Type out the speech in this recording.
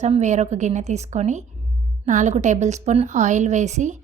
వేరొక గిన్నె తీసుకొని 4 table spoon oil వేసి.